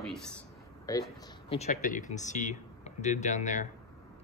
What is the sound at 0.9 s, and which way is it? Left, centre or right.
Speech, centre.